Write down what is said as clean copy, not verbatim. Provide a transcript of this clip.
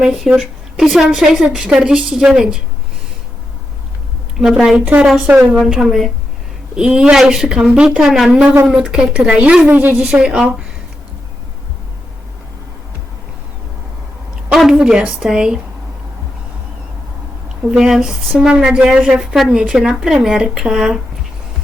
Ich już 1649. Dobra, i teraz sobie włączamy. I ja już szukam bita na nową nutkę, która już wyjdzie dzisiaj o 20. Więc mam nadzieję, że wpadniecie na premierkę.